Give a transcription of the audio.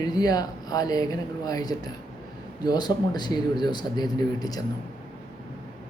എഴുതിയ ആ ലേഖനങ്ങൾ വായിച്ചിട്ട് ജോസഫ് മുണ്ടശ്ശേരി ഒരു ദിവസം അദ്ദേഹത്തിന്റെ വീട്ടിൽ ചെന്നു.